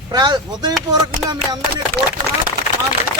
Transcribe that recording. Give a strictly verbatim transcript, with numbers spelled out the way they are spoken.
హృదయపూర్వకంగా మీ అందరినీ కోరుతున్నాం. మా.